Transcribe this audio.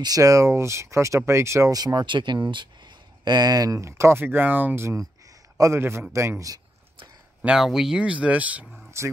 Eggshells, crushed up eggshells from our chickens, and coffee grounds and other different things. Now we use this, see,